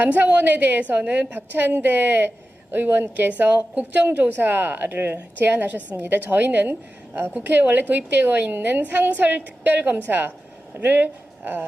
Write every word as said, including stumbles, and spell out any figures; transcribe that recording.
감사원에 대해서는 박찬대 의원께서 국정조사를 제안하셨습니다. 저희는 국회에 원래 도입되어 있는 상설특별검사를